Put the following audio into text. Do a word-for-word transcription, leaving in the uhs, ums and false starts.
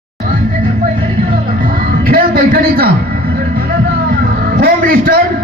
खेळ पैठणीचा. Home minister.